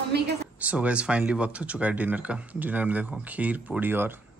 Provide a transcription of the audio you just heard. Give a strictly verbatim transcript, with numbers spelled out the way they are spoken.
So guys finally वक्त हो चुका है डिनर का। डिनर में देखो खीर पूड़ी और।